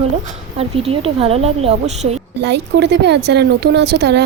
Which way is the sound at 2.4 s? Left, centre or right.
Right.